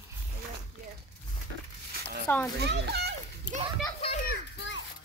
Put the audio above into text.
Sandra.